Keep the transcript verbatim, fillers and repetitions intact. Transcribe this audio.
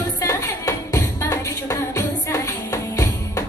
है, बारिशों का बोसा है।